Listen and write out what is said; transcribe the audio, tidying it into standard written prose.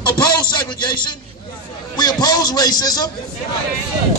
Oppose segregation. We oppose racism.